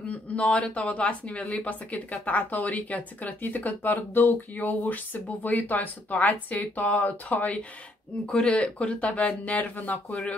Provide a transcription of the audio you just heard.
Nori tavo dvasiniai vedliai pasakyti, kad tau reikia atsikratyti, kad per daug jau užsibuvai toj situacijai, toj, kuri tave nervina,